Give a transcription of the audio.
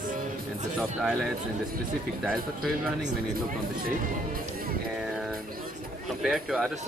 And the soft eyelets and the specific dial for trail running when you look on the shape. And compared to other